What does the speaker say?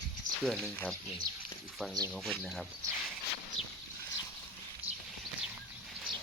เครือหนึ่งครับนี่อีกฝั่งหนึ่งของเพิ่นนะครับ